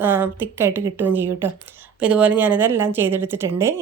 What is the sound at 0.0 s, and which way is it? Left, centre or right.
A woman's voice, centre.